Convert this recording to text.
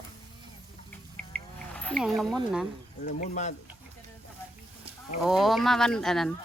อิหยังน้ำมนต์นะ ละมุนมา โอ้มาวันอันนั้น